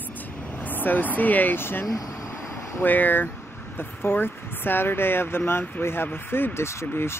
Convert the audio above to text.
Association, where the fourth Saturday of the month we have a food distribution.